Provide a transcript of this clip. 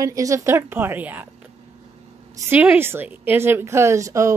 is a third-party app? Seriously, is it because, oh,